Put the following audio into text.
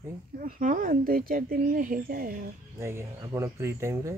ହଁ, 2-4 ଦିନରେ ହେଇଯାଏ ଆଉ। ଆଜ୍ଞା, ଆପଣ ଫ୍ରି ଟାଇମ୍ରେ।